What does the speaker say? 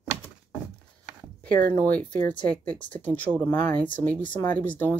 Paranoid fear tactics to control the mind. So maybe somebody was doing